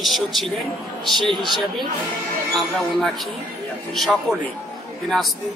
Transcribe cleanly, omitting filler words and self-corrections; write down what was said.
শিষ্য ছিলেন, সে হিসাবে আমরা ওনাকে সকলে দিনাজপুর।